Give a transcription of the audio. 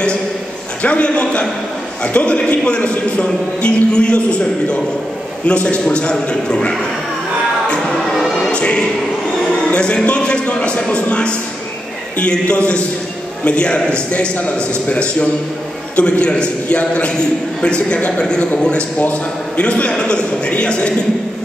A Claudia Mota, a todo el equipo de Los Simpson, incluido su servidor, nos expulsaron del programa. Sí. Desde entonces no lo hacemos más. Y entonces me di a la tristeza, la desesperación. Tuve que ir al psiquiatra y pensé que había perdido como una esposa. Y no estoy hablando de joterías, ¿eh?